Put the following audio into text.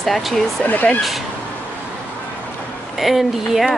Statues and a bench. And yeah.